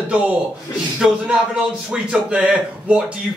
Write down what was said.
The door. She doesn't have an ensuite up there. What do you